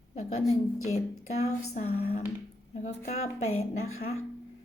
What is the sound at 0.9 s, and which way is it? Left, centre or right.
Speech, left.